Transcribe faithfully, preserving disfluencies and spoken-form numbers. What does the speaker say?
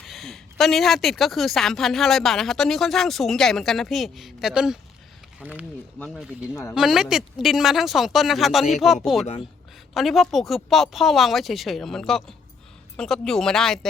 ต้นนี้ถ้าติดก็คือ สามพันห้าร้อย บาทนะคะต้นนี้ค่อนข้างสูงใหญ่เหมือนกันนะพี่ แต่ต้น มันไม่มีมันไม่ติดดินมา มันไม่ติดดินมาทั้งสองต้นนะคะ ตอนที่พ่อปลูก ตอนที่พ่อปลูกคือพ่อพ่อวางไว้เฉยๆแล้วมันก็ มันก็อยู่มาได้แต่